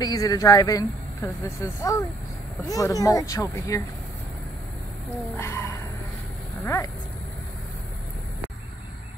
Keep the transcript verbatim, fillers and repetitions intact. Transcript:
Easy to drive in because this is a foot of mulch over here. All right.